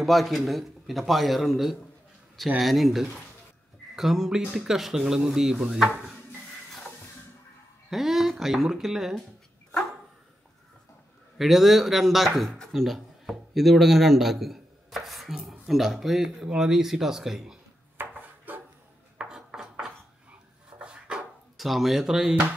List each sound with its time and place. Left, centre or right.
0.0 s speech: centre
7.9 s speech: centre
11.3 s speech: centre
12.7 s a sound: centre
15.6 s speech: centre
17.9 s dishes: right
19.1 s a sound: centre
21.5 s speech: centre